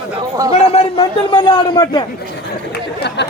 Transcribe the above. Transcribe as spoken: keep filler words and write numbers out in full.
உங்களை மாதிரி மென்டல் மாதிரி ஆட மாட்டேன்.